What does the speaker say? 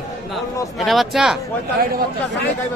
এটা বাচ্চা?